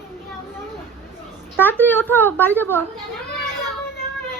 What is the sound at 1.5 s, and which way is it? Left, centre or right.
A woman's voice, centre.